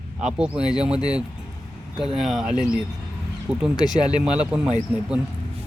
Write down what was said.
आपोआप ह्याच्यामध्ये आलेली आहेत. कुठून कसे आले मला पण माहीत नाही, पण.